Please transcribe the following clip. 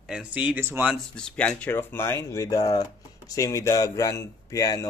And see this one, this piano chair of mine with the same with the grand piano.